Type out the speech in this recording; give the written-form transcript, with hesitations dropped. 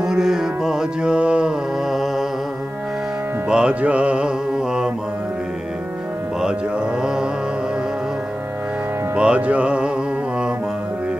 বাজাও, বাজাও আমারে বাজাও, বাজাও আমারে।